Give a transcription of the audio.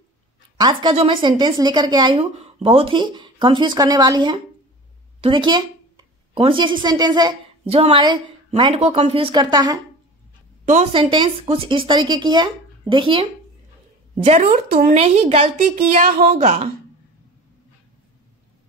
आज का जो मैं सेंटेंस लेकर के आई हूँ बहुत ही कंफ्यूज करने वाली है। तो देखिए कौन सी ऐसी सेंटेंस है जो हमारे माइंड को कंफ्यूज करता है। तो सेंटेंस कुछ इस तरीके की है, देखिए, जरूर तुमने ही गलती किया होगा।